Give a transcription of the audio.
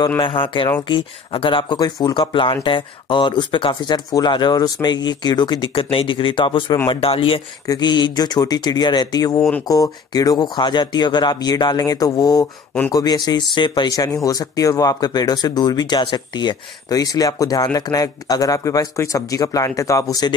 और मैं हाँ कह रहा हूँ कि अगर आपका कोई फूल का प्लांट है और उस पर काफ़ी सारे फूल आ रहे हैं और उसमें ये कीड़ों की दिक्कत नहीं दिख रही तो आप उसमें मत डालिए, क्योंकि जो छोटी चिड़िया रहती है वो उनको कीड़ों को खा जाती है। अगर आप ये डालेंगे तो वो उनको भी ऐसे इससे परेशानी हो सकती है और वो आपके पेड़ों से दूर भी जा सकती है। तो इसलिए आपको ध्यान रखना है, अगर आपके पास कोई सब्जी का प्लांट है तो आप उसे।